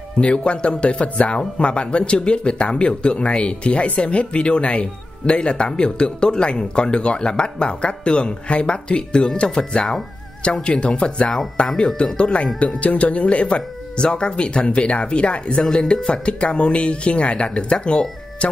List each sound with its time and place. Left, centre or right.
0.2 s speech: left
15.6 s speech: centre
15.9 s speech: left